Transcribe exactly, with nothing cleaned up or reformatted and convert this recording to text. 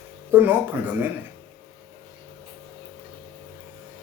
તો ન પણ ગમે ને.